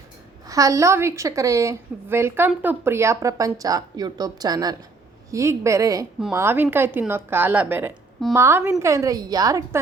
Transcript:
Hello ವೀಕ್ಷಕರೇ, welcome to Priya Prapancha YouTube channel. ಈಗ ಬೇರೆ ಮಾವಿನಕಾಯಿ ತಿನ್ನೋ ಕಾಲ ಬೇರೆ. ಮಾವಿನಕಾಯಿ ಅಂದರೆ ಯಾರಿಗೆ ತಾನೇ?